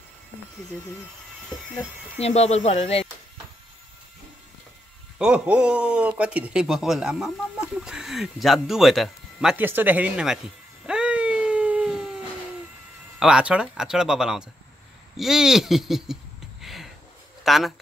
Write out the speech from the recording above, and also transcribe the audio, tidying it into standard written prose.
ल यहाँ बबल भरेर। ओहो, कति धेरै बबल, आमा जादु भयो त। माथि यस्तो देखाइदिनु न माथि। अब हात छोडा, हात छोडा, बबल आउँछ। यही तान।